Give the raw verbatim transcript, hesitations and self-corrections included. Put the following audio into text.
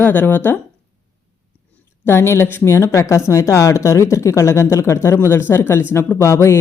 ఆ తర్వాత ధాన్యలక్ష్మి అను ప్రకాశం అయితే ఆడతారు. ఇద్దరికి కళ్ళగంతలు కడతారు. మొదటిసారి కలిసినప్పుడు బాబాయ్.